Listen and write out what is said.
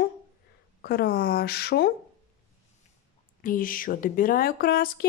Крашу. Еще добираю краски.